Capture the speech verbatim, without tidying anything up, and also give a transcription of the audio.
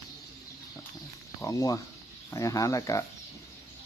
ของงัวให้อาหารแล้วก็